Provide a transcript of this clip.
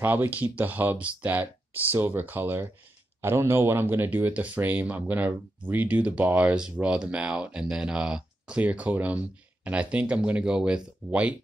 Probably keep the hubs that silver color. I don't know what I'm gonna do with the frame. I'm gonna redo the bars, raw them out, and then clear coat them. And I think I'm gonna go with white.